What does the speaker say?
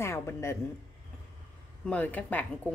Xào Bình Định. Mời các bạn cùng.